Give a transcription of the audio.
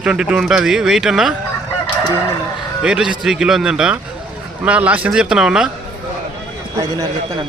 22 ఉంటుంది. వెయిట్ అన్న? వెయిట్ వచ్చి 3 కిలో ఉందంట. నా లాస్ట్ ఎంత చెప్తున్నావు అన్న? 5.5 చెప్తాను.